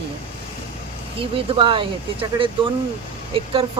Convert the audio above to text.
ही विधवा आहे, तिच्याकडे 2 एकर.